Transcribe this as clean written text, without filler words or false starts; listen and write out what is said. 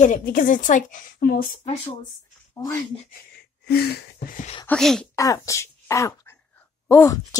Get it because it's like the most specialist one. Okay, ouch, ow. Oh.